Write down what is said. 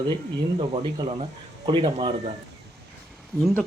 இந்த வடிகாலான கொள்ளிடம் ஆறு தாங்க. இந்த.